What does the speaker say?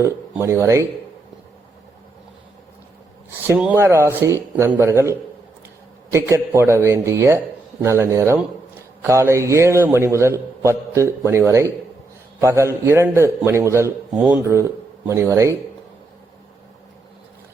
மணி வரை. சிம்ம ராசி நண்பர்கள் டிக்கெட் போட வேண்டிய நல்ல நேரம் காலை 7 மணி முதல் 10 மணி வரை, பகல் 2 மணி முதல் 3 மணி வரை.